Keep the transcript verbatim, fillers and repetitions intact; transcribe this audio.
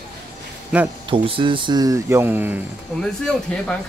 那吐司是用？我们是用铁板。